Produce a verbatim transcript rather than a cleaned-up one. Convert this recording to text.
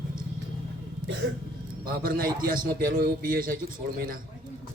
ભાભરના ઇતિહાસમાં પહેલો એવો પીએસઆઈ છે સોળ મહિના.